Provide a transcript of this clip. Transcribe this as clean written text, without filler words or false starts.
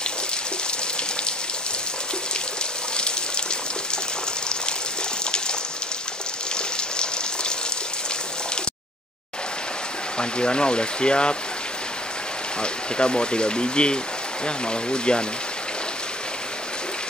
Pancingan mah udah siap. Kita bawa 3 biji, ya malah hujan.